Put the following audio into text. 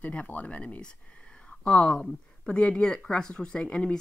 Did have a lot of enemies. But the idea that Crassus was saying enemies